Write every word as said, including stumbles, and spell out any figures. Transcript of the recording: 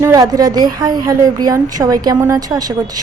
Radhe Radhe. Hi hello everyone, সবাই কেমন আছো? আশা করছি।